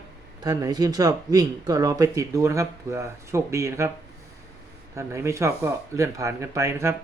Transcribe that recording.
ท่านไหนชื่นชอบวิ่งก็ลองไปติดดูนะครับเผื่อโชคดีนะครับ ท่านไหนไม่ชอบก็เลื่อนผ่านกันไปนะครับ